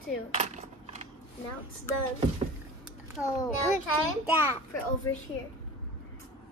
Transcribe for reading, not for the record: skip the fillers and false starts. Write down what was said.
Two. Now it's done. Now Oh, look time at that. For over here.